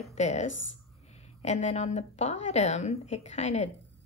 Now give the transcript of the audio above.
This, and then on the bottom, it kind of